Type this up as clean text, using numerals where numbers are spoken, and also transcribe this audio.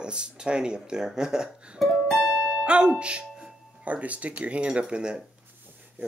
It's tiny up there. Ouch! Hard to stick your hand up in that.